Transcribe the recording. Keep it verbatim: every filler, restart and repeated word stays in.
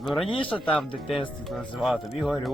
Ну, раніше там в дитинстві називав там Ігорю.